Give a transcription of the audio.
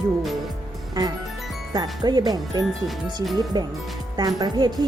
อยู่ สัตว์ก็จะแบ่งเป็นสิ่งมีชีวิตแบ่งตามประเภทที่